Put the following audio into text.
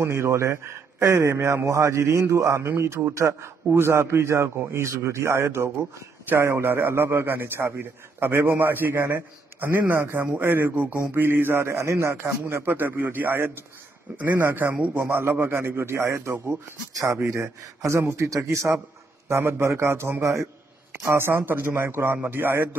နေတော့လဲ ဧည့်သည်များ မူဟာဂျီရင်တို့အား မိမိတို့ထက် ဦးစားပေးကြကုန်၏ဆိုပြီး ဒီအာယတ်တော်ကို ကြားရောက်လာတယ်။ အလ္လာဟ်ဘက်ကနေ ချပေးတယ်။ ဒါဘယ်ပေါ်မှာအခြေခံလဲ။ အနစ်နာခံမှု၊ ဧည့်သည်ကို ဂုဏ်ပေးလေးစားတယ်။ အနစ်နာခံမှုနဲ့ပတ်သက်ပြီးတော့ ဒီအာယတ် အနစ်နာခံမှုအပေါ်မှာ အလ္လာဟ်ဘက်ကနေပြီးတော့ ဒီအာယတ်တော်ကို ချပေးတယ်။ ဟဇရတ်မုဖတီတကီဆာဘ် ဒါမတ်ဘရကာတ်ဟွမ်က အာဆန်တရဂျူမာကုရ်အာန်မှာ ဒီအာယတ်